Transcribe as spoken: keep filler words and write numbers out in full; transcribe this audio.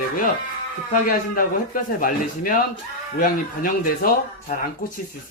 되고요. 급하게 하신다고 햇볕에 말리시면 모양이 변형돼서 잘 안 꽂힐 수 있습니다.